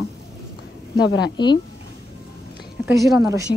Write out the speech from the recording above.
Dobra, i jakaś zielona roślinka.